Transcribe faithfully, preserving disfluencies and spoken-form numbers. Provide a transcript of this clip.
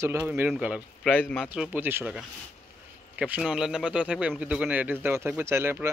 চলতে হবে maroon colour, price মাত্র পঁচিশশো টাকা। ক্যাপশনে অনলাইন নাম্বার দেওয়া থাকবে, এমনকি দোকানের অ্যাড্রেস দেওয়া থাকবে, চাইলে আপনারা।